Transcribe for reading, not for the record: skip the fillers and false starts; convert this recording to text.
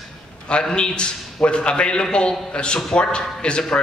needs with available support is a priority.